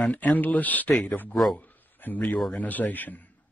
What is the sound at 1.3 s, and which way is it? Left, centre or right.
Speech, centre.